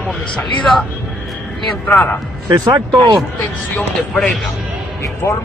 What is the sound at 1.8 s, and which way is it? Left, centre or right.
Speech, left.